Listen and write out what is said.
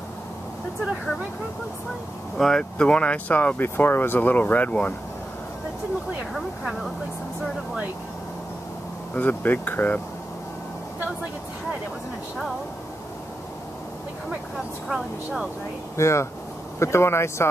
That's what a hermit crab looks like? The one I saw before was a little red one. That didn't look like a hermit crab. It looked like some sort of like... It was a big crab. That was like its head. It wasn't a shell. Like hermit crabs crawl into shells, right? Yeah. But the one I saw